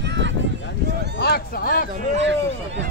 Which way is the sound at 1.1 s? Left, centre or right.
Left.